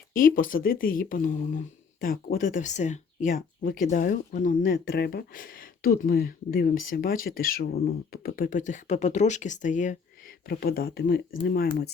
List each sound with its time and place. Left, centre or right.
0.1 s speech: left